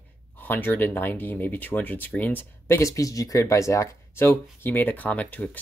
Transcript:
190, maybe 200 screens. Biggest PCG created by Zach. So he made a comic to